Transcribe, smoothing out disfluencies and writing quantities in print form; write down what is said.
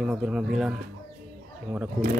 Mobil-mobilan yang warna kuning.